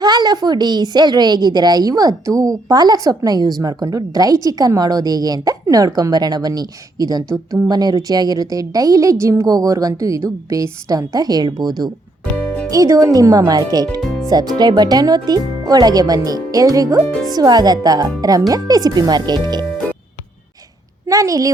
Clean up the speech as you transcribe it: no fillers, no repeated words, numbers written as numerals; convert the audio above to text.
Hello foodies, ಎಲ್ಲರೂ ಹೇಗಿದ್ದೀರಾ? ಇವತ್ತು ಪಾಲಕ್ ಸೊಪ್ಪನ್ನ ಯೂಸ್ ಮಾಡಿಕೊಂಡು ಡ್ರೈ ಚಿಕನ್ ಮಾಡೋದು ಹೇಗೆ ಅಂತ ನೋಡ್ಕೊಂಬರೋಣ ಬನ್ನಿ. ಇದಂತೂ ತುಂಬಾ ರುಚಿಯಾಗಿರುತ್ತೆ. ಡೈಲಿ ಜಿಮ್ಗೆ ಹೋಗೋರ್ಗಂತೂ ಇದು ಬೆಸ್ಟ್ ಅಂತ ಹೇಳ್ಬೋದು. ಇದು ನಿಮ್ಮ market. Subscribe button ಒತ್ತಿ ಒಳಗೆ ಬನ್ನಿ. ಎಲ್ರಿಗೂ ಸ್ವಾಗತ ರಮ್ಯಾ ರೆಸಿಪಿ ಮಾರ್ಕೆಟ್ಗೆ. ನಾನಿಲ್ಲಿ.